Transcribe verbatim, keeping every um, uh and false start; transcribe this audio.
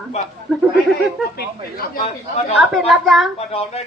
เอาปิดรับยัง ป้าทองได้